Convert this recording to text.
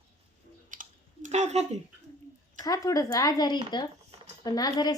काय खाते? खा थोडंसं, आजारी इथं पण आजारी.